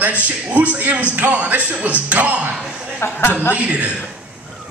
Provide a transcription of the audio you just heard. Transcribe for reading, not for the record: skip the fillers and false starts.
That shit, it was gone. That shit was gone. Deleted it.